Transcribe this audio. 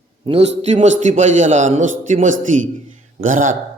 नुसती मस्ती पाहिजे याला, नुसती मस्ती घरात.